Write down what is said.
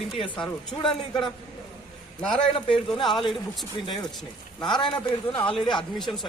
Print చేస్తారు. చూడండి, ఇక్కడ నారాయణ పేరుతోనే already books print అయ్యి వచ్చినాయి. నారాయణ పేరుతోనే ఆల్రెడీ అడ్మిషన్స్.